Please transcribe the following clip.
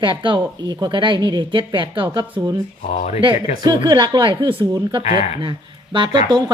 89 อีกข้อยก็ได้นี่เด้ 789 กับ 0 อ๋อ ได้ 7 กับ 0 คือหลักร้อยคือ 0 กับ 7 นะ บาดตัวตรง